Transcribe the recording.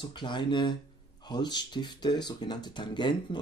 So kleine Holzstifte, sogenannte Tangenten.